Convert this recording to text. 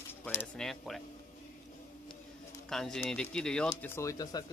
これですね、これ。感じにできるよって、そういった作